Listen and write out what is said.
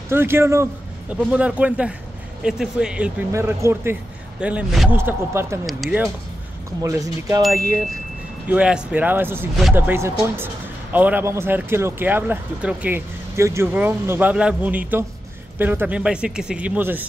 Entonces, quiero o no, nos podemos dar cuenta, este fue el primer recorte. Denle me gusta, compartan el video. Como les indicaba ayer, yo ya esperaba esos 50 basis points. Ahora vamos a ver qué es lo que habla. Yo creo que tío Jerome nos va a hablar bonito, pero también va a decir que seguimos.